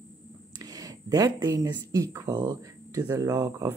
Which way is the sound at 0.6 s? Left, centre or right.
Centre.